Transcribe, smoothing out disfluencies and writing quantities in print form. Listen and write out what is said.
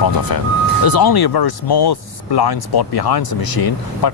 Front of him. It's only a very small blind spot behind the machine, but